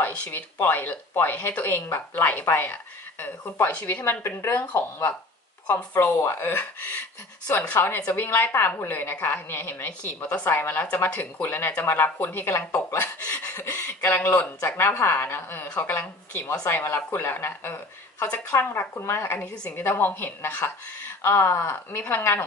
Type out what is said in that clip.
อยชีวิตปล่อยให้ตัวเองแบบไหลไปอ่ะเออคุณปล่อยชีวิตให้มันเป็นเรื่องของแบบความ flow อ่ะเออ ส่วนเขาเนี่ยจะวิ่งไล่ตามคุณเลยนะคะเนี่ยเห็นไหมขี่มอเตอร์ไซค์มาแล้วจะมาถึงคุณแล้วเนี่ยจะมารับคุณที่กำลังตกแล้ว กำลังหล่นจากหน้าผานะเออเขากำลังขี่มอเตอร์ไซค์มารับคุณแล้วนะเออเขาจะคลั่งรักคุณมาก อันนี้คือสิ่งที่เรามองเห็นนะคะ มีพลังงานของ